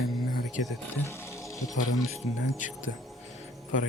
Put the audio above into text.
Kendini hareket etti ve paranın üstünden çıktı. Parayı.